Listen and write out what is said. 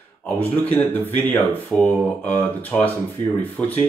I was looking at the video for the Tyson Fury footage.